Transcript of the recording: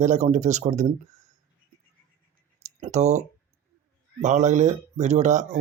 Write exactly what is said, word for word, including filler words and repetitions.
Bell আইকনটি press করে দেবেন। তো ভালো লাগলে ভিডিওটা।